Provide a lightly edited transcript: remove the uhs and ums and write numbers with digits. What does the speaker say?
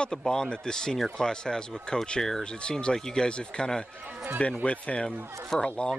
About the bond that this senior class has with Coach Ayers, it seems like you guys have kind of been with him for a long,